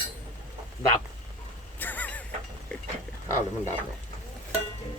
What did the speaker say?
ดับ อ้าวแล้วมันดับเนี่ย